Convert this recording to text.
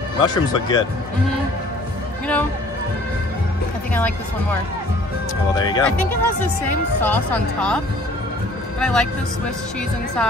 Mushrooms look good. You know, I think I like this one more. Well, there you go. I think it has the same sauce on top, but I like the Swiss cheese inside.